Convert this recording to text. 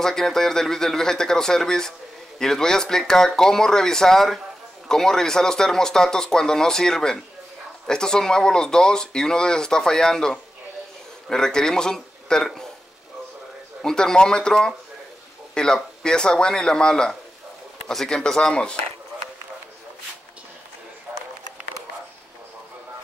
Aquí en el taller de Luis High Tech Auto Service, y les voy a explicar cómo revisar los termostatos cuando no sirven. Estos son nuevos los dos y uno de ellos está fallando. Le requerimos un termómetro y la pieza buena y la mala. Así que empezamos.